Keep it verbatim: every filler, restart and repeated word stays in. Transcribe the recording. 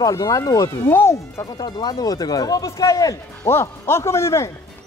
De um lado no outro. Uou! Só controla de um lado no outro agora. Eu vou buscar ele. Ó, ó como ele vem.